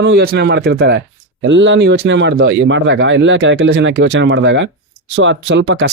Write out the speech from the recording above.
ಯೋಚನೆ ಮಾಡ್ತಿರ್ತಾರೆ. ಎಲ್ಲಾನು ಯೋಚನೆ ಮಾಡಿದಾಗ, ಎಲ್ಲ ಕ್ಯಾಲ್ಕುಲೇಷನ್ ಹಾಕಿ ಯೋಚನೆ ಮಾಡಿದಾಗ, ಸೊ ಅದು ಸ್ವಲ್ಪ ಕಷ್ಟ.